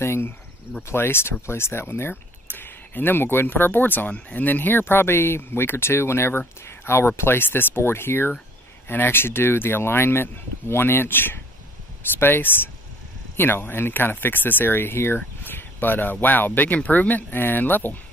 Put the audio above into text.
Thing replaced that one there. And then we'll go ahead and put our boards on. And then here, probably a week or two, whenever, I'll replace this board here and actually do the alignment 1 inch space, you know, and kind of fix this area here. But wow, big improvement and level.